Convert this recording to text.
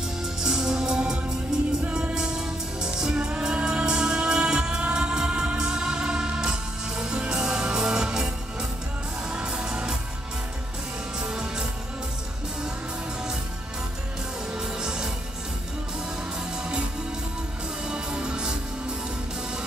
Don't even try.